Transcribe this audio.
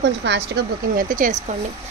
కొంచెం ఫాస్ట్గా బుకింగ్ అయితే చేసుకోండి.